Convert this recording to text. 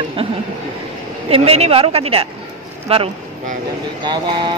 Tempe ini baru kan tidak? Baru. Baru.